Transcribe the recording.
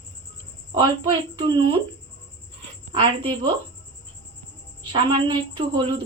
অল্প একটু নুন আর দেব সামান্য একটু হলুদ।